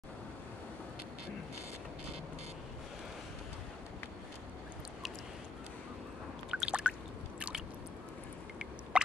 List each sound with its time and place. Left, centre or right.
6.5 s drip: centre
7.3 s squish: centre
8.9 s turkey: centre